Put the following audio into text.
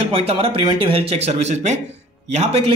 Point था हमारा preventive health check services पे, यहाँ पे क्लिक।